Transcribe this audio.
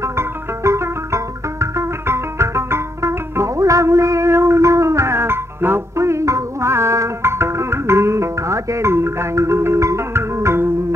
Mẫu lăng liêu như ngọc quý như hoa ở trên cành.